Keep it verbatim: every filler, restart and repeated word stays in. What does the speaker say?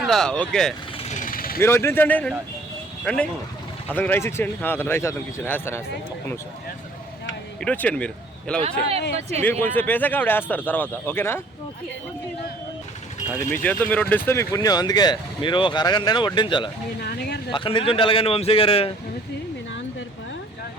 Okay, మీరు వడ్డించండి, రండి. రండి. అతనికి రైస్ ఇచ్చేయండి. ఆ, అతను రైస్ అతనికి ఇచ్చేయండి. వేస్తాను వేస్తాను, ఒక్క నిమిషం. ఇటు వచ్చేయండి మీరు, ఇలా వచ్చేయండి. మీరు కొంచెంసేపు వేసాక ఆవిడ వేస్తారు తర్వాత, ఓకేనా? అది మీ చేతితో మీరు వడ్డిస్తే మీకు పుణ్యం. అందుకే మీరు ఒక అరగంట అయినా వడ్డించాలి. మీ నాన్నగారు పక్కన నిల్చుంటే ఎలాగండి వంశీ గారు? మీ నాన్న తరప.